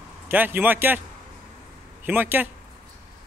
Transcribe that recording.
Gel Yumak gel. Yumak gel.